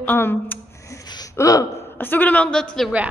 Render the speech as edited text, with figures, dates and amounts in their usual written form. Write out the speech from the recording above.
I'm still going to mount that to the rack.